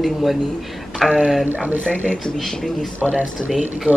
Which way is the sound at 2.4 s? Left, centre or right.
Centre.